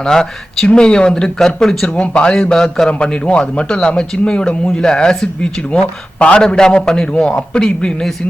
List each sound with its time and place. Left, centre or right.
0.0 s speech: centre
2.0 s a man's voice: left